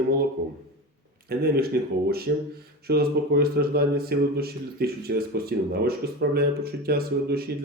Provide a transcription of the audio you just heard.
Молоком. І немічних овочем, що заспокоює страждання сили душі, для тих, що через постійну навичку справляє почуття своєї душі.